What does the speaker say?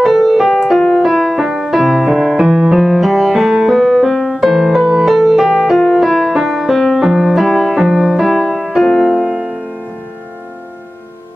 (no speech)